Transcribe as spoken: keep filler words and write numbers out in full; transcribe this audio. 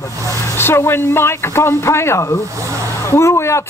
So when Mike Pompeo, who we are